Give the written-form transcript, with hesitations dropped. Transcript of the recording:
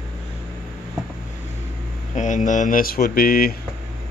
And then this would be